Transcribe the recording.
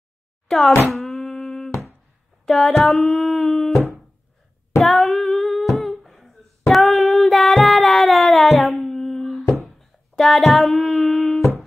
Dum, da dum, dum, dum, da da da da da dum, da dum.